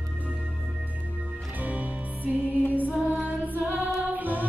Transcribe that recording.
Seasons of